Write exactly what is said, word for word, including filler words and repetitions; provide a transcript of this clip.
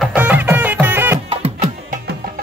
(no speech)